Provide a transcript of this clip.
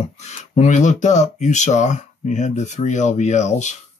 When we looked up, you saw we had the three LVLs.